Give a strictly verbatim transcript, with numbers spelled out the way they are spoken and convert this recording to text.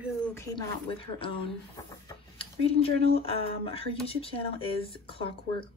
Who came out with her own reading journal. Um, her YouTube channel is Clockwork.